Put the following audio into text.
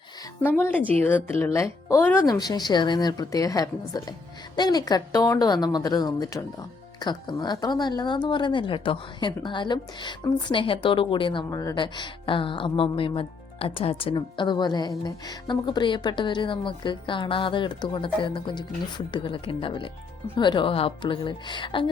നമ്മളുടെ ജീവിതത്തിലുള്ള ഓരോ നിമിഷം ഷെയർ ചെയ്യുന്ന ഒരു പ്രത്യേക ഹാപ്പിനെസ് അല്ലേ? നിങ്ങൾ ഈ കട്ടോണ്ട് വന്ന മുതൽ തന്നിട്ടുണ്ടോ? കക്കുന്നത് അത്ര നല്ലതാന്ന് പറയുന്നില്ല കേട്ടോ. എന്നാലും നമ്മൾ സ്നേഹത്തോടു കൂടി നമ്മളുടെ അമ്മമ്മയും അച്ചാച്ചനും അതുപോലെ തന്നെ നമുക്ക് പ്രിയപ്പെട്ടവർ നമുക്ക് കാണാതെ എടുത്തു കൊണ്ട് തരുന്ന കുഞ്ഞു കുഞ്ഞു ഫുഡുകളൊക്കെ ഉണ്ടാവില്ലേ, ഓരോ ആപ്പിളുകൾ. അങ്ങനെ.